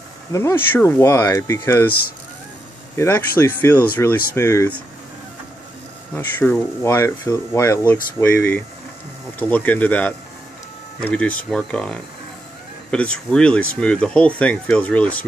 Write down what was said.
And I'm not sure why, because it actually feels really smooth. I'm not sure why it looks wavy. I'll have to look into that. Maybe do some work on it. But it's really smooth. The whole thing feels really smooth.